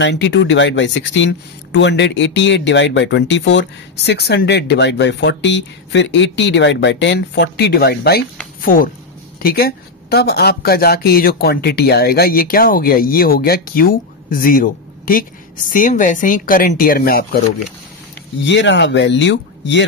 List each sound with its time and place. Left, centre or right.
0.0 s speech: left
18.5 s speech: left